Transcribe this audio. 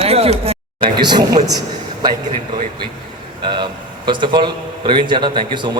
Thank you. Thank you so much. ഭയങ്കര intro ആയി പോയി. First of all Praveen ചേട്ടാ, thank you so much.